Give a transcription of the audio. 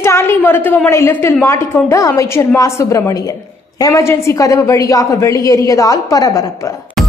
Stanley மருத்துவமனை லிப்டில் மாட்டிக்கொண்ட அமைச்சர் மா. சுப்பிரமணியன் எமர்ஜென்சி கதவு வழியாக வெளியேறியதால் பரபரப்பு.